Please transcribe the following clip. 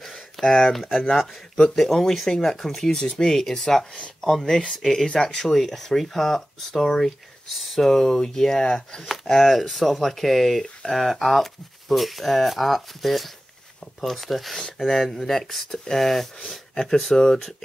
And that. But the only thing that confuses me is that on this it is actually a three-part story. So yeah, sort of like a art book, art bit or poster, and then the next episode.